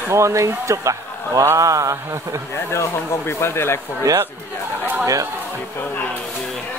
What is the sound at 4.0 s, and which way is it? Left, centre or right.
Speech, right.